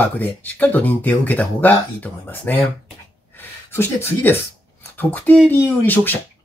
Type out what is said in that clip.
ークでしっかりと認定を受けた方がいいと思いますね。そして次です。特定理由離職者。